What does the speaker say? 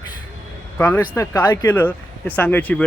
काँग्रेसनं काय केलं हे सांगायची वेळ.